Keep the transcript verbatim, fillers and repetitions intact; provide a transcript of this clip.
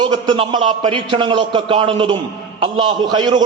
ലോകത്ത് നമ്മൾ ആ പരീക്ഷണങ്ങളൊക്കെ കാണുന്നതും അള്ളാഹു ഖൈറു.